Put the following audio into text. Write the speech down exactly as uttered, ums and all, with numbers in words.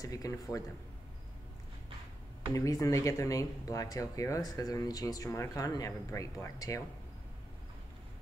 If you can afford them. And the reason they get their name, Blacktail Coelurus, is because they're in the genus Drymarchon and have a bright black tail.